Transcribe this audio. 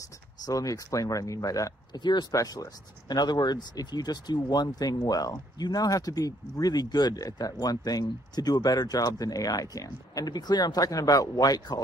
So let me explain what I mean by that. If you're a specialist, in other words, if you just do one thing well, you now have to be really good at that one thing to do a better job than AI can. And to be clear, I'm talking about white collar.